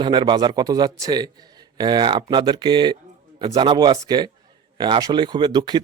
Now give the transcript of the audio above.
ধানের বাজার কত যাচ্ছে আপনাদেরকে জানাবো আজকে। আসলে খুবই দুঃখিত।